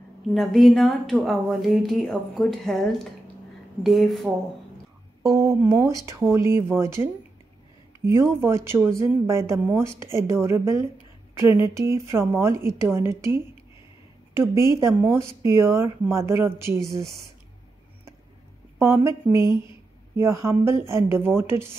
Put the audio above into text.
Novena to Our Lady of Good Health, Day 4. O Most Holy Virgin, you were chosen by the Most Adorable Trinity from all eternity to be the most pure Mother of Jesus. Permit me, your humble and devoted